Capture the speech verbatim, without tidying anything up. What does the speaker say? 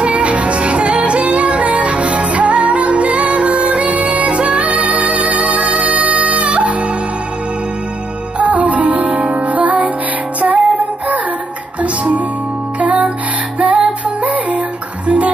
시들지 않는 사랑 때문이죠. Oh, rewind. 짧은 바람 같던 시간 날 품에 안고 흔들.